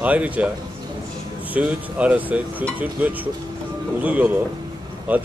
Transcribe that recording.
Ayrıca Söğüt arası Kültür Göç Ulu Yolu.